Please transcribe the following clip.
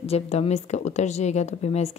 जब दम इसका उतर जाएगा तो फिर मैं इसकी।